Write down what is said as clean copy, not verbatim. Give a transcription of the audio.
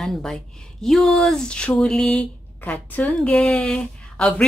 By yours truly, Katunge. I've